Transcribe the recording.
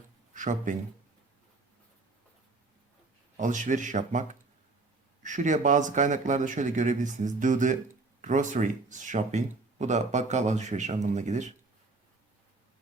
Shopping. Alışveriş yapmak. Şuraya bazı kaynaklarda şöyle görebilirsiniz. Do the grocery shopping. Bu da bakkal alışveriş anlamına gelir.